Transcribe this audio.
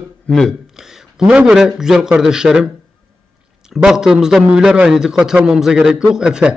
Mü. Buna göre güzel kardeşlerim, baktığımızda mü'ler aynı, dikkat almamıza gerek yok. F'e.